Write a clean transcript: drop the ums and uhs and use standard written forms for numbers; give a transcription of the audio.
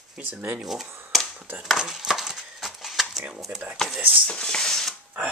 Here's the manual. Put that away. And we'll get back to this.